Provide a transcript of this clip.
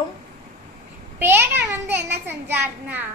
பேகன் வந்து என்ன செஞ்சார்னா,